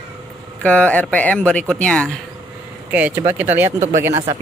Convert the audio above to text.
Ke RPM berikutnya. Oke, coba kita lihat untuk bagian asapnya.